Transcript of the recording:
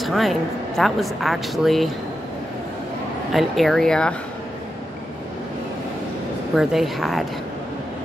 Time, that was actually an area where they had